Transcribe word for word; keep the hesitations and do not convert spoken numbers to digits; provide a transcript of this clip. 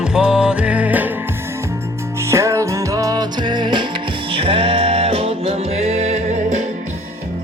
Подих, ще один дотик, ще одна мить.